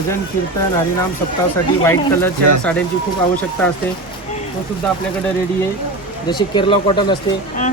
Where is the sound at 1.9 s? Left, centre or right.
Centre.